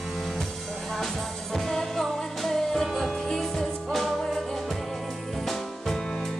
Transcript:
Perhaps I just let go and let the pieces fall where they may.